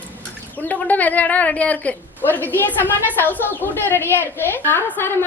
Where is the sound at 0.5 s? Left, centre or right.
Left.